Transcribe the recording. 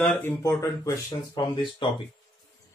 Are important questions from this topic.